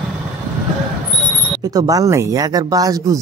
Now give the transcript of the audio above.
पे तो बाल नहीं है, अगर बास घुस।